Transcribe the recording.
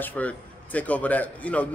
Rashford take over that, you know.